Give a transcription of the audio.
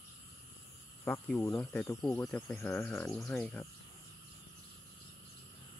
ฟักอยู่เนาะแต่ตัวผู้ก็จะไปหาอาหารมาให้ครับ